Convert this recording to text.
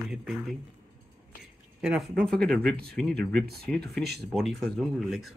Head painting. And don't forget the ribs. We need the ribs. You need to finish his body first. Don't do the legs.